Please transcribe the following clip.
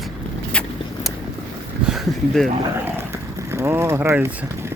Де? О, граються.